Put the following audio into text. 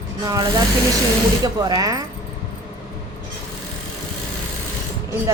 நான் அவ்வளோதான் ஃபினிஷிங் முடிக்க போகிறேன். இந்த.